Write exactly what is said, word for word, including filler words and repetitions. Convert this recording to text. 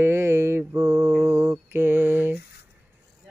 এই বুকে।